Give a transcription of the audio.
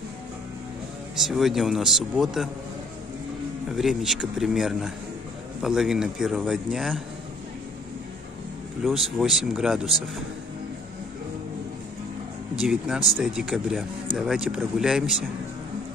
Сегодня у нас суббота. Времечко примерно половина первого дня. Плюс 8 градусов. 19 декабря. Давайте прогуляемся.